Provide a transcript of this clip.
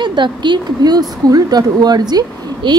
thekirkviewschool.org এই।